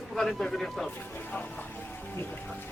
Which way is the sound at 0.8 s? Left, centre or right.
Left.